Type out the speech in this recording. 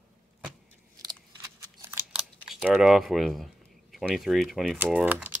Start off with 23, 24,